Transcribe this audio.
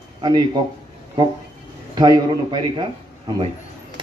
Ani kokthai orono pairikha, hambai.